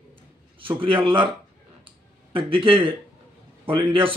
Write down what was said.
শুকরিয়া আল্লাহর। একদিকে অল ইন্ডিয়া।